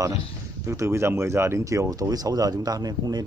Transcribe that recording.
Tức từ bây giờ 10 giờ đến chiều tối 6 giờ chúng ta nên không nên.